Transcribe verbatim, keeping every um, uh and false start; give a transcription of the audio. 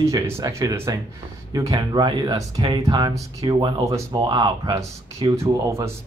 Is actually the same. You can write it as K times Q one over small r plus Q two over.